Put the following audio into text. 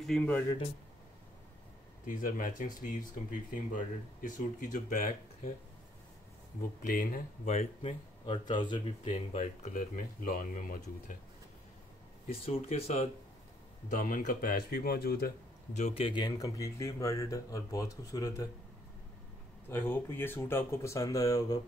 Embroidered है। These are matching sleeves, completely embroidered. इस suit की जो बैक है वो प्लेन है वाइट में और ट्राउज़र भी plane white colour में लॉन में मौजूद है। इस सूट के साथ दामन का पैच भी मौजूद है जो कि again completely embroidered है और बहुत खूबसूरत है। तो I hope ये सूट आपको पसंद आया होगा।